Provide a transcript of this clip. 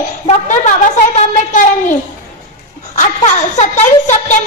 Doctor Babasaheb आंबेडकरांनी. 27 September.